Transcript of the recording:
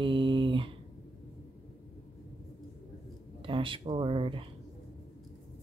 Dashboard.